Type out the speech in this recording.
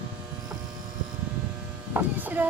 Dili sira.